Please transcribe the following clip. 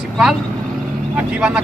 Aquí van a